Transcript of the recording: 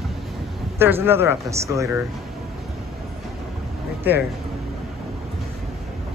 There's another up escalator. Right there.